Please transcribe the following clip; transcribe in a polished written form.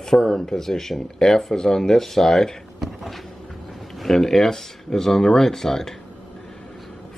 Firm position. F is on this side and S is on the right side.